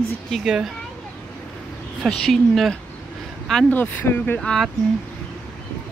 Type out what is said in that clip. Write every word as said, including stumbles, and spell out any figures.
Sittige, verschiedene andere Vögelarten.